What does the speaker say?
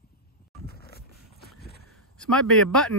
This might be a button